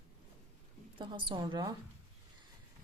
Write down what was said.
Daha sonra.